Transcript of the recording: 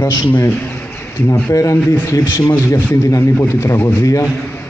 Εκφράσουμε την απέραντη θλίψη μας για αυτήν την ανίποτη τραγωδία.